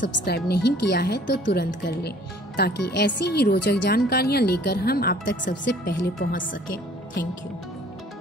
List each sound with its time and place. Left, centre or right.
0.0 s speech: left